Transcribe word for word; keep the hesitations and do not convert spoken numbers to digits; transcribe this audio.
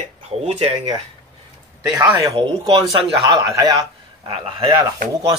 好正嘅，地下係好乾身嘅嚇，嗱睇下，啊嗱睇下嗱好乾。